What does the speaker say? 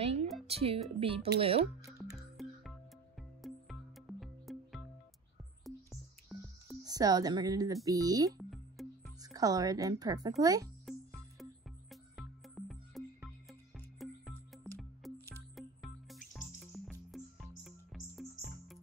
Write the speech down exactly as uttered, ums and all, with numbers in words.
Going to be blue. So then we're gonna do the B. Let's color it in perfectly.